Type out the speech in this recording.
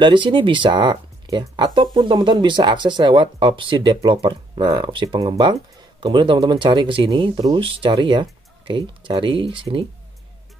Dari sini bisa ya, ataupun teman-teman bisa akses lewat opsi developer. Nah, opsi pengembang. Kemudian teman-teman cari ke sini, terus cari ya. Oke, cari sini.